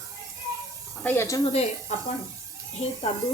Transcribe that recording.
आता याच्यामध्ये आपण हे तांदूळ.